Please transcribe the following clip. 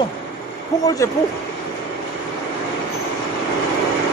포 걸제 포.